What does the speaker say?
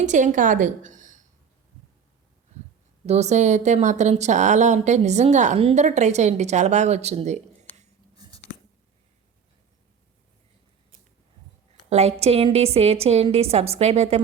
ఏం కాదు. దోశ అయితే మాత్రం చాలా అంటే నిజంగా అందరూ ట్రై చేయండి, చాలా బాగా వచ్చింది. లైక్ చేయండి, షేర్ చేయండి, సబ్స్క్రైబ్ అయితే.